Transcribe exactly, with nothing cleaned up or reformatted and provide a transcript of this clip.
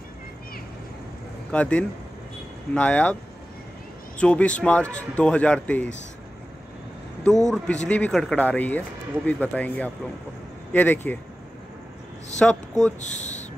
का दिन नायाब, चौबीस मार्च दो हज़ार तेईस। दूर बिजली भी कड़कड़ा रही है, वो भी बताएंगे आप लोगों को। ये देखिए सब कुछ।